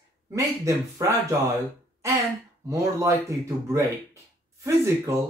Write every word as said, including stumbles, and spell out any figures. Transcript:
make them fragile and more likely to break. Physical.